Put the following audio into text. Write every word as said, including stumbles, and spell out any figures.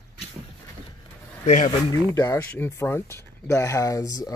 They have a new dash in front that has